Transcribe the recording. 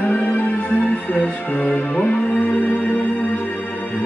And fresh grown walls.